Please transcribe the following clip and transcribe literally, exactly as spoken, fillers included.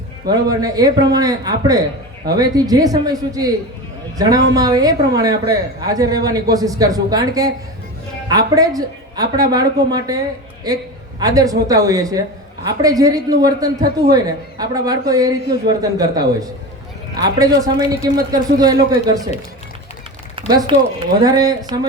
બરોબર ને? એ પ્રમાણે આપણે હવેથી જે સમયસૂચિ જણાવવામાં આવે એ પ્રમાણે આપણે હાજર રહેવાની કોશિશ કરશું, કારણ કે આપણે જ આપણા બાળકો માટે એક આદર્શ હોતા હોઈએ છીએ. આપણે જે રીતનું વર્તન થતું હોય ને, આપણા બાળકો એ રીતનું જ વર્તન કરતા હોય છે. આપણે જો સમયની કિંમત કરશું તો એ લોકો કરશે જ. બસ, તો વધારે સમય.